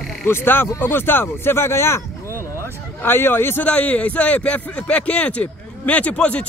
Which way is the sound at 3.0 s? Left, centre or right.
Left.